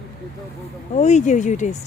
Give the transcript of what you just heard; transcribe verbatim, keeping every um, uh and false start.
ওই যে ওই যে ওইটা এসছে।